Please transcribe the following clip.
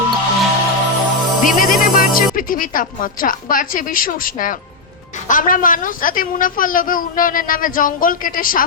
দিনে দিনে বাড়ছে পৃথিবীর তাপমাত্রা, বাড়ছে বিশ্ব উষ্ণায়ন। আমরা মানুষ যাতে মুনাফার লোভে উন্নয়নের নামে জঙ্গল কেটে সাফ।